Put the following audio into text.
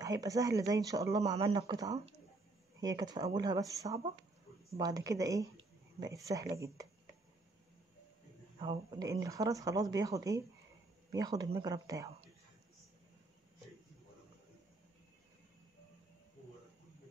هيبقى سهل زي ان شاء الله ما عملنا القطعة. هي كانت في أولها بس صعبة، وبعد كده إيه بقت سهلة جدا اهو، لأن الخرز خلاص بياخد إيه، بياخد المجرى بتاعه.